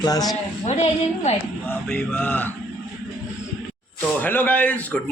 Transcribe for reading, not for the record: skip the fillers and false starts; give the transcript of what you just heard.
Class. વાહ ભાઈ વાહ. તો hello guys, good.